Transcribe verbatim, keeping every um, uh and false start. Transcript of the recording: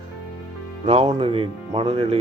ராவணனின் மனநிலை.